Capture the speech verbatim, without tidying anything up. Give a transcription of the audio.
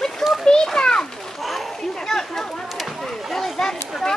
Let's go feed them. Well, I don't think that peacock wants that food. No, that's.